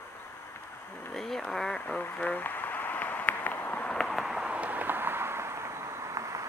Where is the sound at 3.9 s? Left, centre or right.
Centre.